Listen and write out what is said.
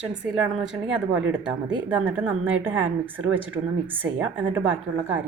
കൺസിസ്റ്റൻസിയിലാണെന്ന് വെച്ചിട്ടുണ്ടെങ്കിൽ അതുപോലെ എടുത്താൽ മതി. ഇത് എന്നിട്ട് നന്നായിട്ട് ഹാൻഡ് മിക്സർ വെച്ചിട്ടൊന്ന് മിക്സ് ചെയ്യുക. എന്നിട്ട് ബാക്കിയുള്ള കാര്യം.